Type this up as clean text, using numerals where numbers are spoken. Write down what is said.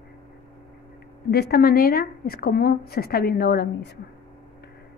De esta manera es como se está viendo ahora mismo.